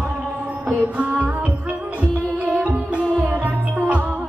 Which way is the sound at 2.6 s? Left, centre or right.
Right.